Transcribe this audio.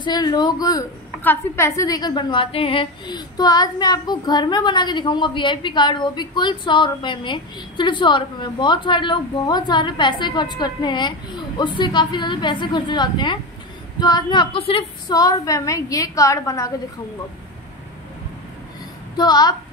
से लोग काफ़ी पैसे देकर बनवाते हैं। तो आज मैं आपको घर में बना के दिखाऊंगा वीआईपी कार्ड, वो भी कुल 100 रुपये में, सिर्फ 100 रुपये में। बहुत सारे लोग बहुत सारे पैसे खर्च करते हैं, उससे काफ़ी ज़्यादा पैसे खर्च हो जाते हैं। तो आज मैं आपको सिर्फ 100 रुपये में ये कार्ड बना के दिखाऊंगा। तो आप।